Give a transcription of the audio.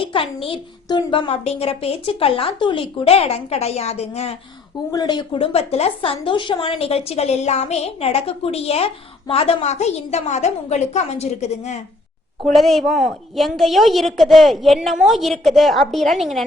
கண்ணீர், துன்பம் அப்படிங்கிற பேச்சுக்கெல்லாம் துளி கூட இடம் கிடையாதுங்க. உங்களுடைய குடும்பத்துல சந்தோஷமான நிகழ்ச்சிகள் எல்லாமே நடக்கக்கூடிய மாதமாக இந்த மாதம் உங்களுக்கு அமைஞ்சிருக்குதுங்க. குலதெய்வம் எங்கேயோ இருக்குது, என்னமோ இருக்குது அப்படிலாம் நீங்க.